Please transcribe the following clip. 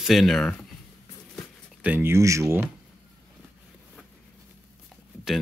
Thinner than usual.